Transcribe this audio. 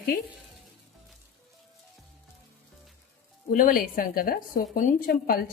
ఉలవలు వేసాం కదా, సో కొంచెం.